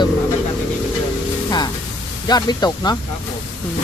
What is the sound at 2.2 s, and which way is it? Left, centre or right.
Speech, centre.